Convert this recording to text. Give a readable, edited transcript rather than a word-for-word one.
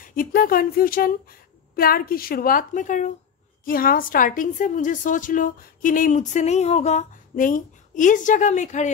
इतना कंफ्यूजन प्यार की शुरुआत में करो कि हाँ स्टार्टिंग से मुझे सोच लो कि नहीं मुझसे नहीं होगा, नहीं इस जगह में खड़े।